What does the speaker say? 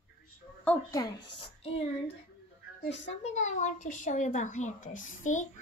Oh guys, and there's something that I want to show you about Hanter. See?